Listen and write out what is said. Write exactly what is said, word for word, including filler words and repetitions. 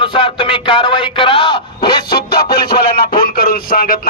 नुसार तुम्ही कारवाई करा, हे सुद्धा पोलीसवाल्यांना फोन करून सांगत.